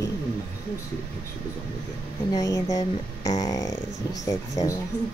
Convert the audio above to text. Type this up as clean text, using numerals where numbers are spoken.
I know them as you said so.